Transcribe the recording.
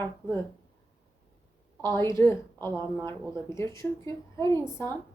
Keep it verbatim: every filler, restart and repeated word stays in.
Farklı, ayrı alanlar olabilir. Çünkü her insan